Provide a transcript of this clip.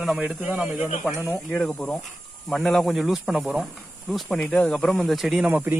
நம்ம எடுத்து தான் நம்ம இதை வந்து பண்ணணும். வெளியே எடுக்க போகிறோம். மண்ணெல்லாம் கொஞ்சம் லூஸ் பண்ண போகிறோம். லூஸ் பண்ணிட்டு அதுக்கப்புறம் இந்த செடியை நம்ம பிடி.